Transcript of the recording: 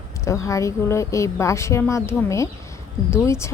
তো হাঁড়িগুলো এই বাঁশের মাধ্যমে দুই।